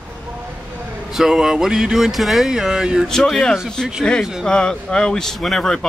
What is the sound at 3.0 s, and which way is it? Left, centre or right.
Speech, centre.